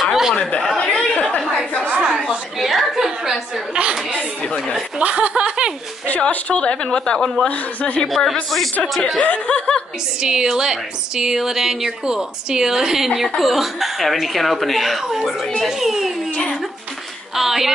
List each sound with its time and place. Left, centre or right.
0.0 s a sound: centre
0.6 s chatter: centre
2.0 s chatter: centre
2.2 s a sound: centre
4.4 s speech: left
4.9 s speech: right
6.0 s a woman's voice: left
9.2 s a woman's voice: left
10.2 s speech: centre
17.4 s speech: centre